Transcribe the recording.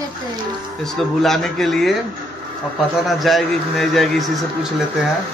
इसको बुलाने के लिए। और पता ना जाएगी कि नहीं जाएगी, इसी से पूछ लेते हैं।